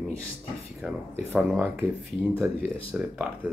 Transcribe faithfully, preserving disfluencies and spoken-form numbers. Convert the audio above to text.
Mistificano e fanno anche finta di essere parte.